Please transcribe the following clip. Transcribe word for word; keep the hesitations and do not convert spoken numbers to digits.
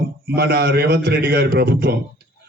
మన రేవంత్ రెడ్డి గారి ప్రభుత్వం.